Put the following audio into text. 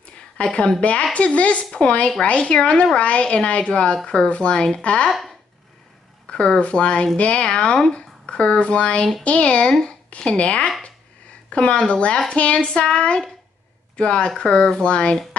I come back to this point right here on the right and I draw a curved line up, curved line down, curved line in, connect. Come on the left-hand side, draw a curved line